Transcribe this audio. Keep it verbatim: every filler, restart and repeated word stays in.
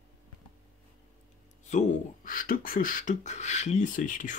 So, Stück für Stück schließe ich die